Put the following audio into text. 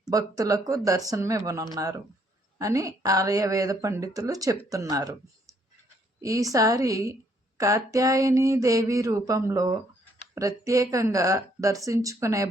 భక్తులకు దర్శనమివ్వనున్నారు అని ఆలయ వేద పండితులు చెప్తున్నారు. ఈసారి కాత్యాయని దేవి రూపంలో ప్రత్యేకంగా దర్శించుకునే.